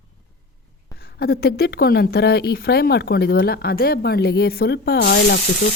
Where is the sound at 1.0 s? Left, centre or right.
Left.